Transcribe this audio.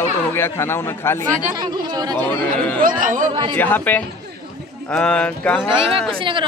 तो हो गया, खाना वाना खा लिए और यहाँ पे कहाँ?